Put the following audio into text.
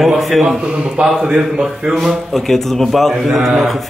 Mogen filmen. Tot een bepaald gedeelte mag je filmen. Oké, tot een bepaald gedeelte mogen.